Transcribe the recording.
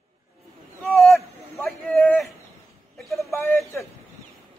Good, बाइए, एक कदम बाएं चल।